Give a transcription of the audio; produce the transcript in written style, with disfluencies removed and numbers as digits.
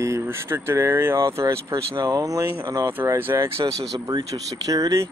Restricted area, authorized personnel only. Unauthorized access is a breach of security.